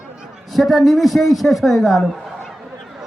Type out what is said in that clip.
সেটা নিমিষেই শেষ হয়ে গেল।